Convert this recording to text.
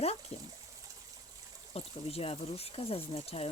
Rakiem, odpowiedziała wróżka, zaznaczając.